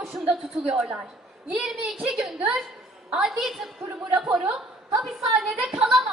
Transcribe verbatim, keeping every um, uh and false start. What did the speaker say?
Koğuşunda tutuluyorlar. yirmi iki gündür Adli Tıp Kurumu raporu hapishanede kalamaz.